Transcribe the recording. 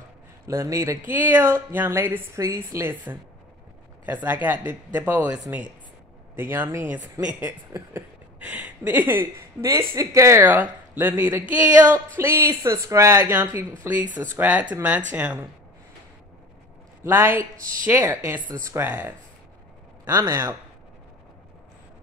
Lanita Gill. Young ladies, please listen. Because I got the boys next. The young men's next. This your girl, Lanita Gill. Please subscribe, young people. Please subscribe to my channel. Like, share, and subscribe. I'm out.